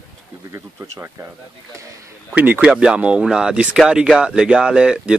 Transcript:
che tutto ciò accada. Quindi qui abbiamo una discarica legale dietro.